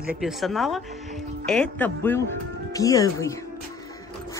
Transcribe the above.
Для персонала. Это был первый.